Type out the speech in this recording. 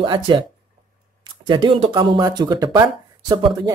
aja. Jadi untuk kamu maju ke depan, sepertinya